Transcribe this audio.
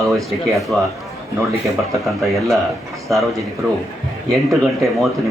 ಭಾಗವಹಿಸಲಿಕ್ಕೆ ಅಥವಾ ನೋಡಲಿಕ್ಕೆ ಬರ್ತಕ್ಕಂಥ ಎಲ್ಲ ಸಾರ್ವಜನಿಕರು 8 ಗಂಟೆ 30.